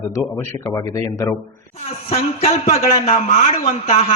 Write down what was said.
ಅವಶ್ಯಕವಾಗಿದೆ ಎಂದರು. ಸಂಕಲ್ಪಗಳನ್ನ ಮಾಡುವಂತಹ.